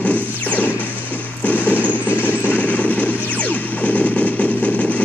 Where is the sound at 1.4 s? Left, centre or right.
Left.